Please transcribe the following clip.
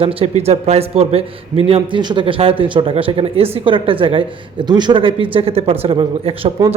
সেই পিৎজার প্রাইস পড়বে মিনিমাম 300 থেকে 350 টাকা। সেখানে এসি করে একটা জায়গায় 200 টাকায় পিৎজা খেতে পারছেন এবং 150।